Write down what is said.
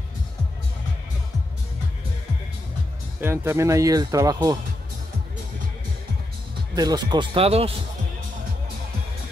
Vean también ahí el trabajo de los costados.